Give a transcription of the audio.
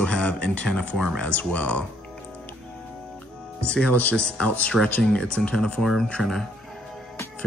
Have antenna form as well. See how it's just outstretching its antenna form, trying to